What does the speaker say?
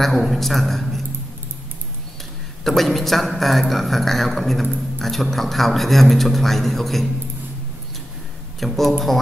អូមានច្រើនតានេះទៅបីមានច្រើនតែគាត់ថាកៅអៅគាត់មានអាឈុតថោកថោកដែរទេអត់មានឈុតថ្លៃទេ។ OK ចំពោះ។